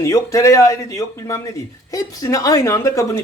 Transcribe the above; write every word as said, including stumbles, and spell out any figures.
Yok tereyağı eridi, yok bilmem ne değil. Hepsini aynı anda kabın.